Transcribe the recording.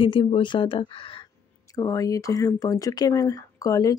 थी बहुत ज़्यादा। और ये जो है हम पहुँच चुके हैं कॉलेज।